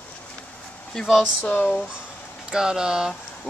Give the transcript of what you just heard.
You've also got a...